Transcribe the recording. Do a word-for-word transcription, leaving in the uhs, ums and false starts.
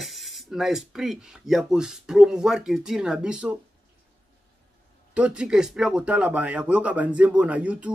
na esprit ya kopromouvoir culture na biso. Totika esprit ya kotala, ya koyoka banzembo na YouTube.